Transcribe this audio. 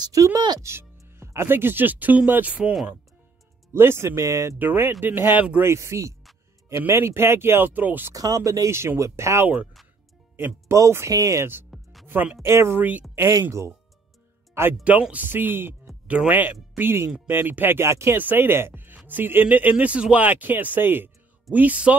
It's too much. I think it's just too much for him. Listen, man, Duran didn't have great feet. And Manny Pacquiao throws combination with power in both hands from every angle. I don't see Duran beating Manny Pacquiao. I can't say that. See, and this is why I can't say it. We saw